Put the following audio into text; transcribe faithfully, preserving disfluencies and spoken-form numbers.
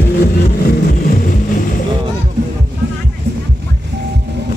(no speech)